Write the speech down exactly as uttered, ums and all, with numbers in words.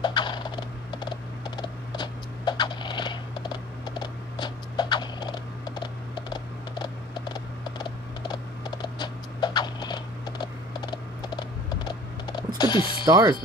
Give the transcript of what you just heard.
What's with these stars?